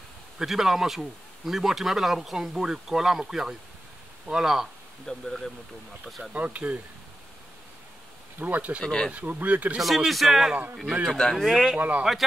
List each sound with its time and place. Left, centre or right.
0.4 s speech: centre
5.0 s speech: centre
6.3 s speech: right
8.4 s speech: right
8.8 s speech: centre
9.1 s speech: right
9.8 s speech: centre
11.1 s speech: centre
11.4 s speech: centre